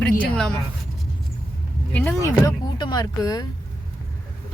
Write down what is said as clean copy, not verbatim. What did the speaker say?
பிரிட்ஜுங்களாமா? என்னங்க இவ்வளோ கூட்டமாக இருக்கு?